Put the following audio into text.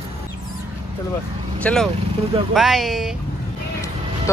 चलो बस। चलो। चलो, जाओ। बाय।